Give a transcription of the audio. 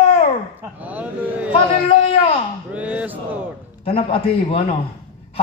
Lord. Hallelujah. Hallelujah. Praise the Lord. Tanap ati ibu ano.